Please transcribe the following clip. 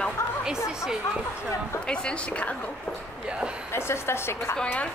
It's the city, so. It's in Chicago. Yeah. It's just a Chicago. What's going on?